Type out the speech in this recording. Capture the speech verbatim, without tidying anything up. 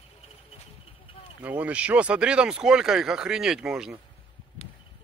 Ну вон еще, смотри, там сколько их, охренеть можно.